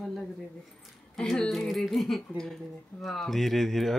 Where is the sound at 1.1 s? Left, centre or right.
Centre.